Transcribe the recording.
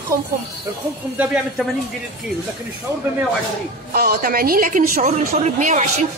الخمخم. الخمخم ده بيعمل 80 جنيه الكيلو، لكن الشعور ب 120. 80، لكن الشعور الحر ب 120.